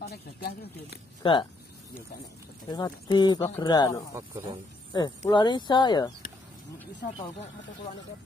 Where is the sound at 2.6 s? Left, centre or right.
Centre.